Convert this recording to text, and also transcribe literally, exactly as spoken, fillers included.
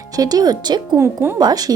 সেটি হচ্ছে কুমকুম বা।